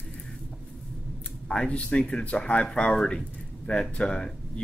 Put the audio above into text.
I just think that it's a high priority that you.